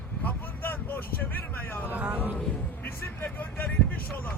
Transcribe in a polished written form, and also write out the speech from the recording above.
Kapından boş çevirme ya Rabbi. Bizimle gönderilmiş olan.